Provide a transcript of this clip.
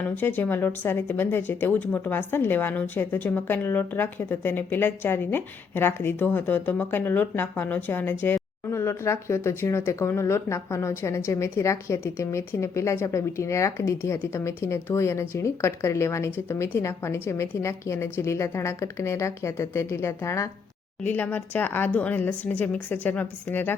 છે. જેમાં લોટ સારી રીતે બંધાય છે તેવું જ મોટું વાસણ લેવાનું છે. તો જે મકાઈનો લોટ રાખ્યો હતો તેને પહેલાં જ ચારીને રાખી દીધો હતો. તો મકાઈનો લોટ નાખવાનો છે અને જે ઘઉંનો લોટ રાખ્યો હતો ઝીણો તે ઘઉંનો લોટ નાખવાનો છે અને જે મેથી રાખી હતી તે મેથીને પહેલાં જ આપણે બીટીને રાખી દીધી હતી. તો મેથીને ધોઈ અને ઝીણી કટ કરી લેવાની છે. તો મેથી નાખવાની છે. મેથી નાખી અને જે લીલા ધાણા કટ કરીને રાખ્યા હતા તે લીલા ધાણા, લીલા મરચાં, આદુ અને લસણ જે મિક્સર જારમાં પીસીને.